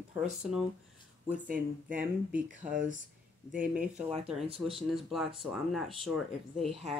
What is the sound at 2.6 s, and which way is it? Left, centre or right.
Speech, right.